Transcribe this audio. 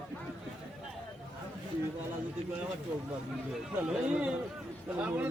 যদি কয় আবার চোখ বাঁধবে।